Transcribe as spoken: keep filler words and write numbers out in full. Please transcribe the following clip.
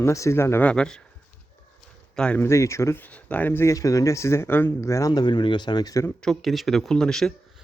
Sizlerle beraber dairemize geçiyoruz. Dairemize geçmeden önce size ön veranda bölümünü göstermek istiyorum. Çok geniş ve de kullanışı.